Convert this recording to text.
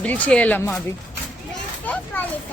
Bill చేయాలమ్మా అవి.